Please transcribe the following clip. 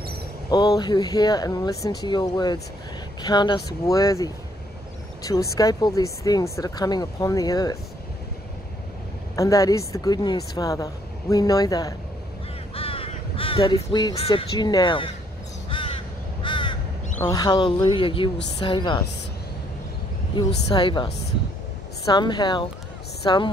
All who hear and listen to your words, count us worthy to escape all these things that are coming upon the earth. And that is the good news, Father. We know that. That if we accept you now, oh hallelujah, you will save us. You will save us. Somehow, some